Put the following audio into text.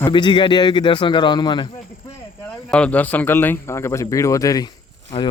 બીજી ગાડી આવી ગઈ દર્શન કરવા હનુમાને. ચાલો દર્શન કરી લઈ, કારણ કે પછી ભીડ વધેરી.